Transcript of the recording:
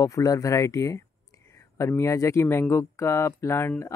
Popular variety है। और Miyazaki mango का प्लांट।